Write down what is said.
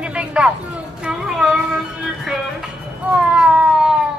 Anything, no. Oh.